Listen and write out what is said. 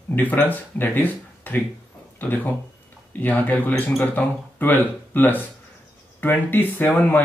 Difference that is 3। तो देखो यहाँ कैलकुलेशन करता हूं, 12 प्लस 27।